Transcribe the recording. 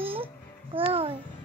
Go.